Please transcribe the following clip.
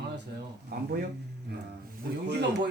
많아서요. 안 보여? 뭐 용지만 보여.